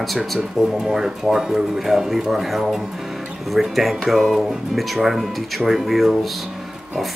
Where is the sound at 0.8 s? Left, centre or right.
Centre.